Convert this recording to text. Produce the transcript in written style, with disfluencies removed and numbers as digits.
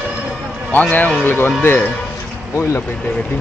வாங்க உங்களுக்கு வந்து கோயிலில் போயிட்டு வெட்டிங்.